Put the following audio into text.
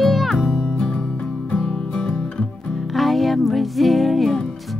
I am resilient.